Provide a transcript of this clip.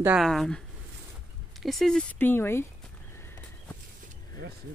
Esses espinhos aí. É assim.